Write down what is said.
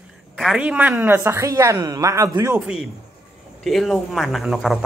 Kariman wa sakhiyan ma'a dhuyufi. Dia loman nak karo.